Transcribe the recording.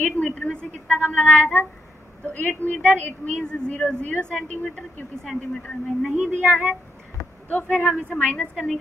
8 metre में से कितना कम लगाया था, तो 8 metre it means 00 centimetre, क्योंकि सेंटीमीटर हमें नहीं दिया है। तो फिर हम इसे माइनस करने।